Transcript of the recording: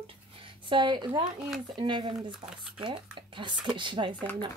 So that is November's basket, casket should I say, not